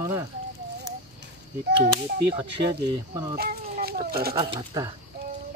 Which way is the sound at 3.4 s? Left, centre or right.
Right.